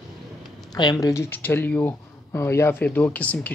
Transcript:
I am ready to tell you. यहाँ पे दो किस्म की।